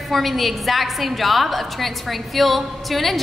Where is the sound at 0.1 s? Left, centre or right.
Centre.